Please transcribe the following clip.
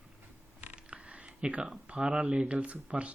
ఇక పారాలీగల్స్.